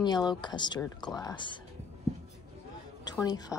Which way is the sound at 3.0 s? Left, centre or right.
Centre.